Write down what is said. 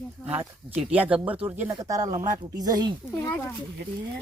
હા, જેટિયા જબ્બર ચોરજે, નકર તારા લમણા તૂટી જહી.